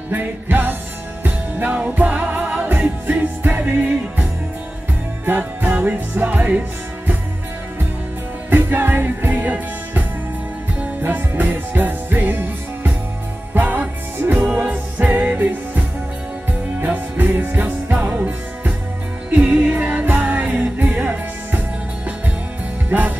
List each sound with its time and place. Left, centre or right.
0.1 s music: right
5.2 s music: right
8.5 s music: right
16.8 s music: right